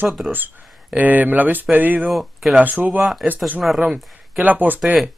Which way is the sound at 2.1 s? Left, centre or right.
Centre.